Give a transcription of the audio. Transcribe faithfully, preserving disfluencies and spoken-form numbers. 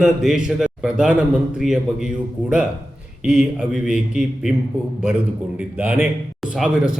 ದೇಶದ ಪ್ರಧಾನಮಂತ್ರಿಯ ಬಗ್ಗೆಯೂ ಕೂಡ ಈ ಅವಿವೇಕಿ ಪಿಂಪು ಬರೆದುಕೊಂಡಿದ್ದಾನೆ. ಸಾವಿರ.